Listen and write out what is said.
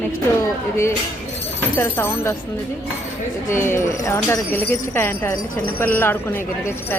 Next ఇది చూసారా sound వస్తుంది. ఇది ఏమంటారు, గిలిగిచ్చకాయ అంటారండి. చిన్నపిల్లలు ఆడుకునే గిలిగిచ్చకాయ.